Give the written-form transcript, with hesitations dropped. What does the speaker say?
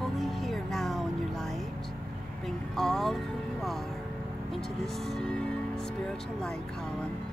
Fully here now in your light, bring all of who you are into this spiritual light column.